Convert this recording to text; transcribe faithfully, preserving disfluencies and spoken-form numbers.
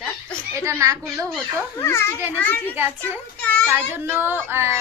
এটা না করলেও হতো, মিষ্টিটা এনেছি ঠিক আছে, তাই জন্য।